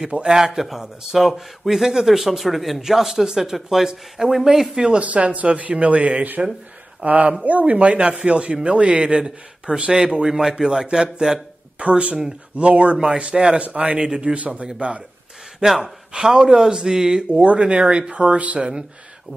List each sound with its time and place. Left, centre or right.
0.3 s a man's voice: centre
4.9 s a man's voice: right; by 11.3 s centre
11.8 s speech: right
12.9 s speech: centre
13.6 s speech: right
13.9 s a man's voice: centre
14.3 s speech: right
15.6 s a man's voice: centre
17.3 s speech: right